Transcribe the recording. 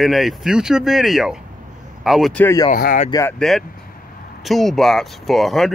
In a future video, I will tell y'all how I got that toolbox for